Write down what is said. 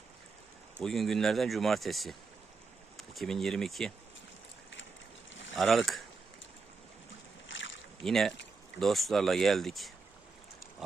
Bugün günlerden cumartesi. 2022 Aralık. Yine dostlarla geldik.